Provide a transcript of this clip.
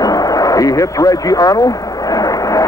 He hits Reggie Arnold.